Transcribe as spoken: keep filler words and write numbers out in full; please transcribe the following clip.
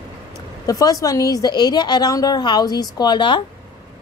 The first one is the area around our house is called our.